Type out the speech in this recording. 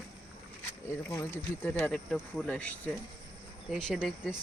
এরকম যে ভিতরে আরেকটা ফুল আসছে। তো এসে দেখতেছি।